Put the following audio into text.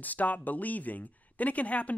Stop believing, then it can happen.